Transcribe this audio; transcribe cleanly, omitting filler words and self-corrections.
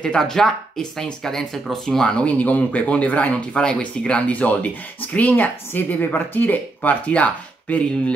Età già e sta in scadenza il prossimo anno, quindi comunque con De Vrij non ti farai questi grandi soldi. Skriniar, se deve partire, partirà per il